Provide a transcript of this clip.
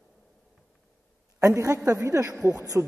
Ein direkter Widerspruch zu